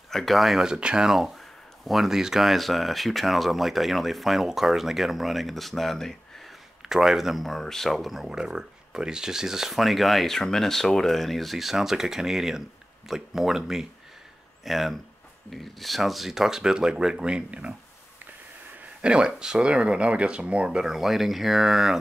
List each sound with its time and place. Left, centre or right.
0.1 s speech: centre
0.6 s speech: centre
1.1 s speech: centre
6.8 s speech: centre
7.4 s speech: centre
8.2 s speech: centre
18.9 s speech: centre
20.8 s speech: centre